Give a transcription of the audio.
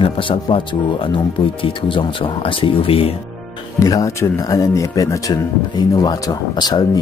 Na pasal pa chu anum pui ti thu jong chu asi uvi. Nila chun an ani pet na chun ainu wa chu pasal ni.